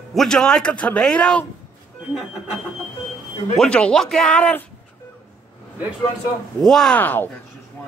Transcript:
Would you like a tomato? Would you look at it? Next one, sir. Wow.